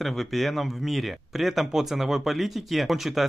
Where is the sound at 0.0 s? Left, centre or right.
Centre.